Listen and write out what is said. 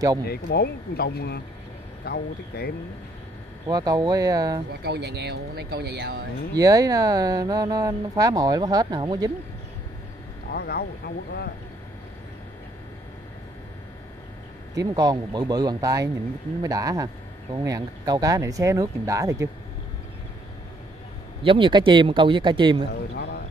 Trùng. Thì có 4 con trùng câu tiết kiệm. Qua câu cái qua câu nhà nghèo, nay câu nhà giàu rồi. Ừ. Dế nó phá mồi nó hết nè, không có dính. Đó gấu nó quất đó. Kiếm con bự bự bằng tay nhìn mới đã ha. Con ngàn câu cá này xé nước nhìn đã thì chứ. Giống như cá chim, câu với cá chim. Ừ, nó đó.